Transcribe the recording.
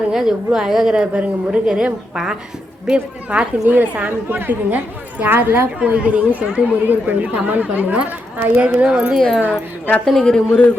எவ்வளோ அழகாகிறார் பாருங்க முருகர். அப்படியே பார்த்து நீங்களும் சாமி கும்பிட்டுக்குங்க. யாரெல்லாம் போய்க்கிறீங்கன்னு சொல்லிட்டு முருகர் கோயில் கமெண்ட் பண்ணுங்கள். ஏற்கனவே வந்து ரத்தனகிரி முருகர்.